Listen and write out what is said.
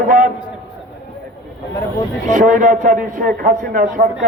স্বৈরাচারী শেখ হাসিনা সরকার।